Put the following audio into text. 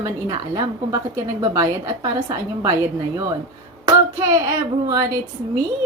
Naman inaalam kung bakit ka nagbabayad at para saan yung bayad na yon. Okay, everyone, it's me,